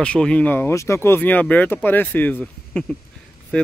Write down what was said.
Cachorrinho lá. Onde tem uma cozinha aberta, aparece isso. Você